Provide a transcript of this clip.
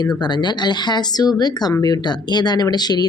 എന്ന് പറഞ്ഞാൽ അൽ ഹാസൂബ് കമ്പ്യൂട്ടർ. ഏതാണ് ഇവിടെ ശരി?